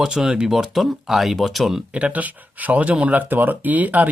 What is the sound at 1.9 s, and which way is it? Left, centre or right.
Speech, right.